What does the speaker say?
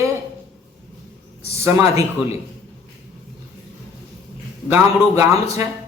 સમાધિ ખુલી. ગામડું ગામ છે.